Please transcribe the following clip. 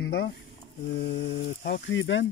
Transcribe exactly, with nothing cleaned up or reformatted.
E, takriben.